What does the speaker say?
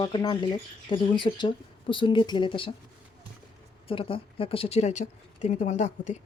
गावाकडनं आणलेल्या आहेत, त्या धुवून स्वच्छ पुसून घेतलेल्या आहेत अशा. तर आता ह्या कशा चिरायच्या ते मी तुम्हाला दाखवते.